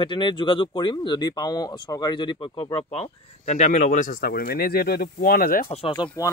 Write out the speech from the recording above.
ভেটেনেৰীত যোগাযোগ কৰিম, যদি পাওঁ, চৰকাৰী যদি পক্ষৰ পৰা পাওঁ তেন্তে আমি ল'বলৈ চেষ্টা কৰিম। এনেই যিহেতু এইটো পোৱা নাযায়, সচৰাচৰ পোৱা।